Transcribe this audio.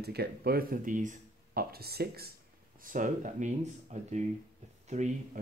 To get both of these up to 6, so that means I do the 3